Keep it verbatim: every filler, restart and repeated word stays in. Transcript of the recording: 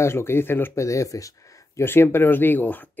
Lo que dicen los P D Fs. Yo siempre os digo,